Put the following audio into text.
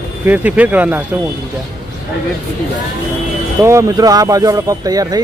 ફેરથી ફેર કરવા નાસ્તો હું જાય. તો મિત્રો, આ બાજુ આપણે પપ તૈયાર થઈ.